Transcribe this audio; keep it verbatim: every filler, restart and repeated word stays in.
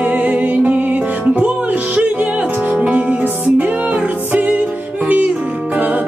Больше нет ни смерти, мир как